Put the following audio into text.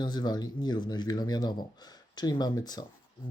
Rozwiązywali nierówność wielomianową. Czyli mamy co?